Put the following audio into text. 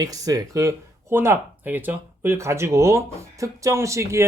믹스, 그 혼합, 알겠죠? 을 가지고 특정 시기에.